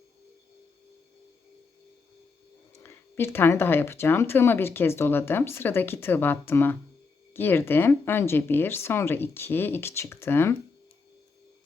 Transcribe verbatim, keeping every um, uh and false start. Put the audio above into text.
Bir tane daha yapacağım. Tığıma bir kez doladım. Sıradaki tığ battıma girdim. Önce bir, sonra iki, iki çıktım.